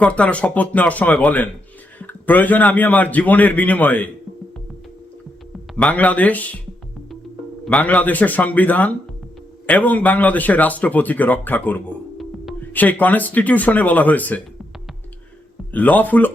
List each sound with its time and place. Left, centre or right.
0.0 s a man's voice: left
5.7 s a man's voice: left
7.7 s a man's voice: left
12.1 s music: centre
12.7 s a man's voice: left
15.7 s a man's voice: left